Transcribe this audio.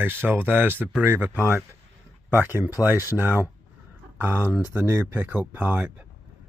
So there's the breather pipe back in place now, and the new pickup pipe.